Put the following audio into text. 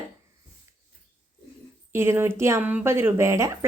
250 രൂപയുടെ.